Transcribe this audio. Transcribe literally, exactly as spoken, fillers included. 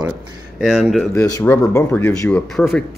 on it. And this rubber bumper gives you a perfect